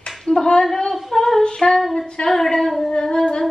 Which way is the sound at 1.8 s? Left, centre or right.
Centre.